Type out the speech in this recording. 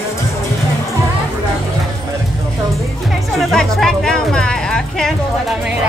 As soon as I track down my candle that I made.